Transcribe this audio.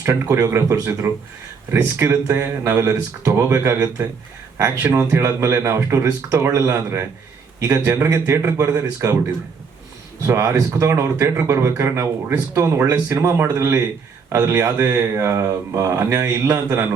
Stunt choreographers ಇದ್ರು. Risk ಇರುತ್ತೆ, ನಾವೆಲ್ಲ ರಿಸ್ಕ್ ತಗೋಬೇಕಾಗತ್ತೆ. ಆ್ಯಕ್ಷನ್ ಅಂತ ಹೇಳಾದ್ಮೇಲೆ ನಾವು ಅಷ್ಟು ರಿಸ್ಕ್ ತಗೊಳ್ಳಿಲ್ಲ ಅಂದರೆ ಈಗ ಜನರಿಗೆ ಥಿಯೇಟ್ರಿಗೆ ಬರೋದೇ ರಿಸ್ಕ್ ಆಗ್ಬಿಟ್ಟಿದೆ. ಸೊ ಆ ರಿಸ್ಕ್ ತೊಗೊಂಡು ಅವ್ರು ಥಿಯೇಟ್ರಿಗೆ ಬರ್ಬೇಕಾದ್ರೆ ನಾವು ರಿಸ್ಕ್ ತೊಗೊಂಡು ಒಳ್ಳೆ ಸಿನಿಮಾ ಮಾಡೋದ್ರಲ್ಲಿ ಅದ್ರಲ್ಲಿ ಯಾವುದೇ ಅನ್ಯಾಯ ಇಲ್ಲ ಅಂತ ನಾನು.